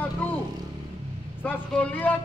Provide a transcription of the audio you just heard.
Στα σχολεία.